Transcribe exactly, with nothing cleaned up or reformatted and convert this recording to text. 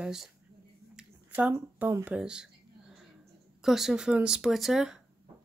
Vamp bumpers. Custom front splitter.